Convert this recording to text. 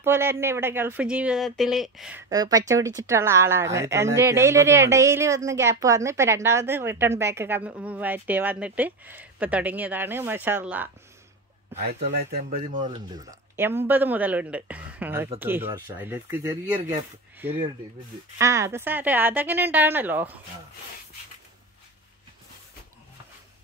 പോലെ തന്നെ ഇവിടെ ഗൾഫ് ജീവിതത്തിൽ പച്ചപിടിച്ചിട്ടുള്ള ആളാണ്. എന്റെ ഇടയിലൊരു ഇടയിൽ വന്ന് ഗ്യാപ്പ് വന്ന് ഇപ്പം രണ്ടാമത് റിട്ടേൺ ബാക്ക് മറ്റേ വന്നിട്ട് ഇപ്പം തുടങ്ങിയതാണ്. മാഷാ അല്ലാ. 1980 മുതലുണ്ട് ഇവിടെ. 80 മുതലുണ്ട്. 42 വർഷം. അതിന്റെ ചെറിയൊരു ഗ്യാപ്പ്, ചെറിയൊരു ഇത്. ആ, അത് സാറ് അതങ്ങനെ ഉണ്ടാണല്ലോ.